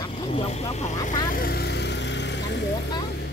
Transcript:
Thể dục nó khỏe lắm, làm việc đó.